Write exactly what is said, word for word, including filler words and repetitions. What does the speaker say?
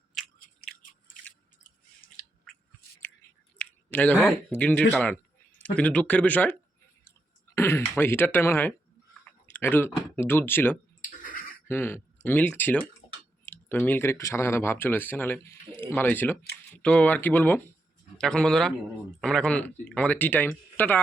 এই দেখো গ্রিন টির কালার। কিন্তু দুঃখের বিষয়, ওই হিটারটা মনে হয় একটু দুধ ছিল, হুম, মিল্ক ছিল, তো মিল্কের একটু সাদা সাদা ভাব চলে এসেছে, নাহলে ভালোই ছিল। তো আর কি বলবো এখন বন্ধুরা, আমরা এখন আমাদের tea time, tata.